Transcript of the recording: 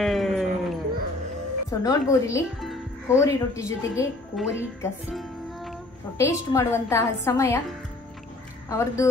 So ನೋಡ್ಬೋದು ಇಲ್ಲಿ ಕೋರಿ ರೊಟ್ಟಿ ಜೊತೆಗೆ ಕೋರಿ ಗಸಿ. ಸೊ ಟೇಸ್ಟ್ ಮಾಡುವಂತಹ ಸಮಯ. ಅವರದ್ದು.